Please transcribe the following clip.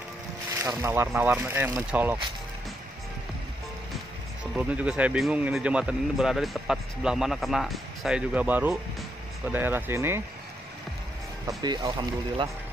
Karena warna-warnanya yang mencolok. Sebelumnya juga saya bingung ini jembatan ini berada di tepat sebelah mana karena saya juga baru ke daerah sini. Tapi alhamdulillah.